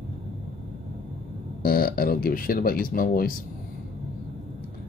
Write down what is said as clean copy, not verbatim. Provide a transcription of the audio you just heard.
I don't give a shit about using my voice.